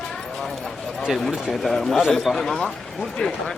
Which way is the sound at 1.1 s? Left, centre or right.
Centre.